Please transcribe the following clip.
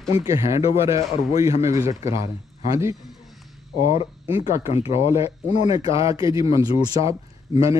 उनके hand over है और वही हमें विज़िट करा रहे हैं। हाँ जी, और उनका कंट्रोल है। उन्होंने कहा कि जी मंजूर साहब, मैंने।